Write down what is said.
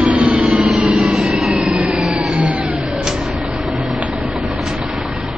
(no speech)